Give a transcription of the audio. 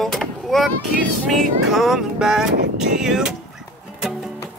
What keeps me coming back to you?